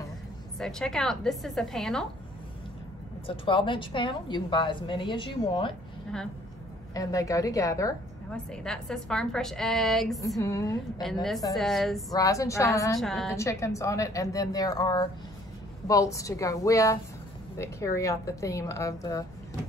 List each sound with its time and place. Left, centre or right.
0.6 s a woman's voice: centre
3.3 s a woman's voice: centre
6.9 s a woman's voice: centre
10.2 s a woman's voice: centre
12.1 s a woman's voice: centre
12.9 s a woman's voice: centre